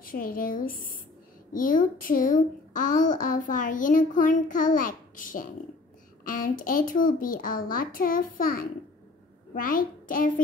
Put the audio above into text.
Introduce you to all of our unicorn collection, and it will be a lot of fun. Right, everyone?